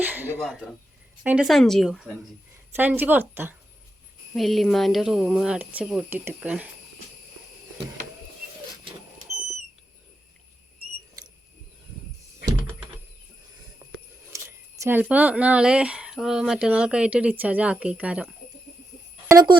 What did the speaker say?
അതിന്റെ സഞ്ചിയോ? സഞ്ചി പുറത്താ. വല്യമ്മാന്റെ റൂം അടച്ച് പൂട്ടിട്ടിക്കാണ്. ചിലപ്പോൾ നാളെ മറ്റന്നാളൊക്കെ ആയിട്ട് ഡിസ്ചാർജ് ആക്കിക്കാരം. അങ്ങനെ.